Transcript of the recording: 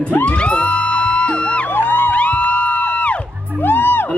ทีนะครับผม